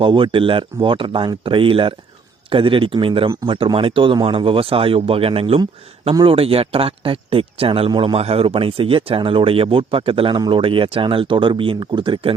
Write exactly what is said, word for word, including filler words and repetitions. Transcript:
Power tiller, water tank, trailer, கதிரடிக்கும் இயந்திரம் மற்றும் அனைத்து விதமான விவசாய உபகரணங்களும் நம்மளுடைய tractor tech channel மூலமாக விற்பனை செய்ய சேனலுடைய போர்ட் பக்கத்தில் நம்மளுடைய சேனல் தொடர்பு எண் கொடுத்துருக்கேங்க.